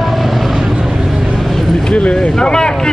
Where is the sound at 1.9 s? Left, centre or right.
Left.